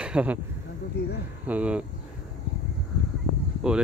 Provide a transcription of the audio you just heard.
Làng Tô Thị đấy. Ở đây.